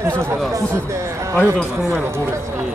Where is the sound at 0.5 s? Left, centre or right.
Right.